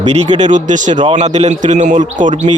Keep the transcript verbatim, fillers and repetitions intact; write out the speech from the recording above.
ব্রিগেডের উদ্দেশ্যে রওনা দিলেন তৃণমূল কর্মী।